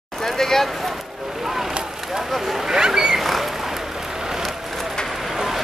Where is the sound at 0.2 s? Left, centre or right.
Centre.